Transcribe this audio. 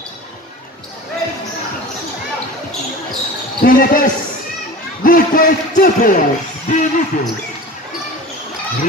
Benitez. Good for 2 points. Benitez.